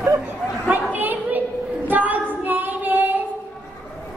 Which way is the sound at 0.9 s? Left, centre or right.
Right.